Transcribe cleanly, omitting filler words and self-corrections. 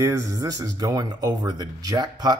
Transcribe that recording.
This is going over the jackpot